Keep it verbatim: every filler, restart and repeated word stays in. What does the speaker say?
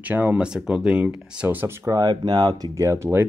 Channel Master Coding. So subscribe now to get latest.